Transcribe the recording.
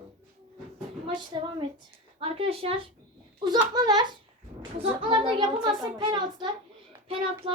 Maç devam et. Arkadaşlar, uzatmalar. Uzatmalarda yapamazsak penaltılar. Penaltılar.